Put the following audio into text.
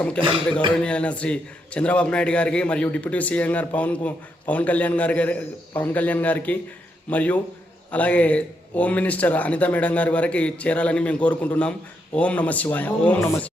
ముఖ్యమంత్రి గౌరవనీయులైన శ్రీ చంద్రబాబు నాయుడు గారికి మరియు డిప్యూటీ సీఎం గారు పవన్ కళ్యాణ్ గారికి మరియు అలాగే home minister Anitha madam గారి వరకు చేరాలని మేము కోరుకుంటున్నాం. ఓం నమ శివాయ, ఓం నమ.